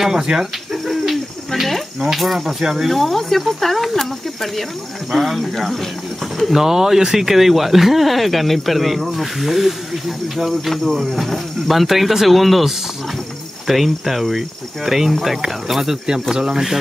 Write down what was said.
¿A pasear? ¿Mandé? No fueron a pasear, digo. No, sí apostaron, nada más que perdieron. Válgame Dios. No, yo sí quedé igual. Gané y perdí. No, no pierde, porque siempre sabe cuándo va a ganar. Van 30 segundos. 30, güey. 30, cabrón. Tómate tu tiempo, solamente.